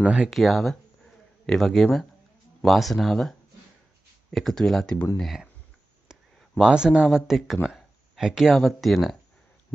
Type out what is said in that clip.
නොහැකියාව, ඒ වගේම වාසනාව එකතු වෙලා තිබුණේ නැහැ. වාසනාවත් එක්කම හැකියාවක් තියෙන.